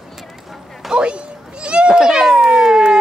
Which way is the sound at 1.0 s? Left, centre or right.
Right.